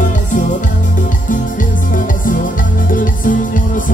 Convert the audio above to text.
Nacional, fiesta nacional del Señor.